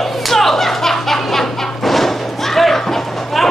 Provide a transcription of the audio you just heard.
So! Hey!